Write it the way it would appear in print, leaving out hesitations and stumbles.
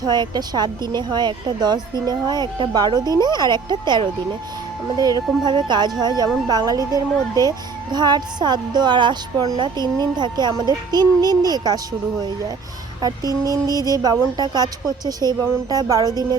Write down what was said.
হয়, একটা 7 দিনে হয়, একটা 10 দিনে হয়, একটা 12 দিনে আর একটা 13 দিনে। আমাদের এরকমভাবে কাজ হয়। যেমন বাঙালিদের মধ্যে ঘাট, শ্রাদ্ধ আর আশপর্ণা 3 দিন থাকে, আমাদের 3 দিন দিয়ে কাজ শুরু হয়ে যায়। আর 3 দিন দিয়ে যে বামুনটা কাজ করছে সেই বামুনটা 12 দিনে।